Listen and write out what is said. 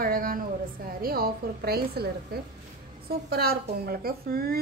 அழகான ஒரு சாரீ, ஆஃபர் ப்ரைஸில் இருக்குது. சூப்பராக இருக்கும் உங்களுக்கு. ஃபுல்.